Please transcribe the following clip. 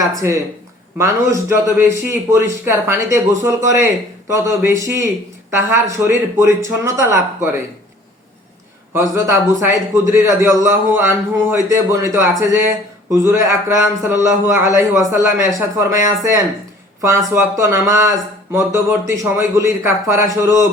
আছে। মানুষ যত বেশি পরিষ্কার পানিতে গোসল করে তত বেশি তাহার শরীর পরিচ্ছন্নতা লাভ করে। হযরত আবু সাঈদ খুদরি রাদিয়াল্লাহু আনহু হইতে বর্ণিত আছে যে হুজুরে আকরাম সাল্লাল্লাহু আলাইহি ওয়াসাল্লাম এরশাদ ফরমাইয়াছেন, পাঁচ ওয়াক্ত নামাজ মধ্যবর্তী সময়গুলির কাফফারা স্বরূপ।